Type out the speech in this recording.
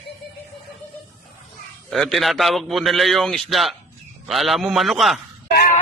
Eh, tinatawag po nila yung isda. Kala mo manok ah.